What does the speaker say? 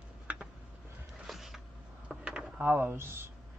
Hollows.